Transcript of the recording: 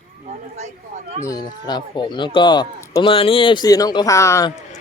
นี่นะครับผมแล้วก็ประมาณนี้ FC น้องก็พา